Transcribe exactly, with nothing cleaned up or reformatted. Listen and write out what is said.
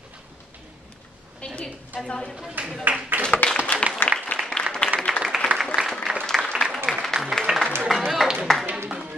Thank you. That's all I have time. Thank you very much.